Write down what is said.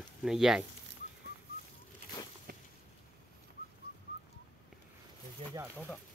Nó dài.